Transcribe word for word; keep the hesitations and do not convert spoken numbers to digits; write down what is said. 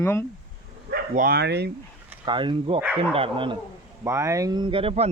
വാഴയും കഴുങ്കും ഒക്കെ ഉണ്ടായിരുന്നതാണ്. ഭയങ്കര.